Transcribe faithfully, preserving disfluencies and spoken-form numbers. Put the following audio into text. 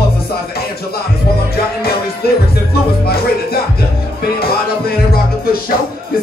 The size of enchiladas while I'm jotting down these lyrics influenced by Greater Doctor. Band by the planet rockin' for show.